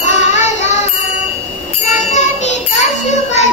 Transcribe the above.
ಬಾಲ ಪ್ರಕಟಿತ ಶುಭ.